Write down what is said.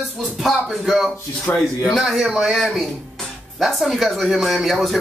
What's poppin', girl? She's crazy, yo. You're not here in Miami. Last time you guys were here in Miami, I was here.